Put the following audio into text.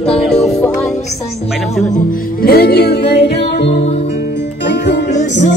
Ta đâu phải xa 7 năm trước. Nhau. Nếu như ngày đó anh không lừa dối.